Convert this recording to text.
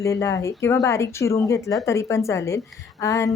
आहे किंवा बारीक चिरून घेतला तरी पण चालेल. आणि.